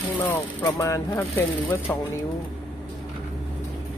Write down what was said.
ข้างนอกประมาณ 5 เซนหรือว่า 2 นิ้ว